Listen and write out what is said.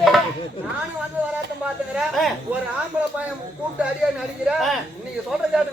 நானும் வந்து வராத்தம் பாத்துக்கிறேன். ஒரு ஆம்பளை பையன் கூப்பிட்டு அடியான்னு அடிக்கிறேன். நீங்க சொல்ற கேட்டு.